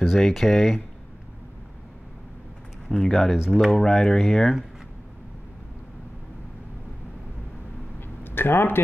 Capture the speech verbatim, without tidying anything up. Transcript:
His A K. And you got his lowrider here. Compton.